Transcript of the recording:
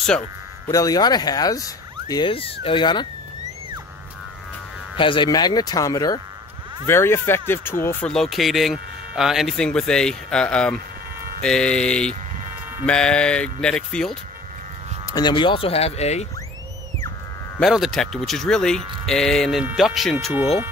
So what Eliana has is, Eliana has a magnetometer, very effective tool for locating anything with a magnetic field. And then we also have a metal detector, which is really an induction tool.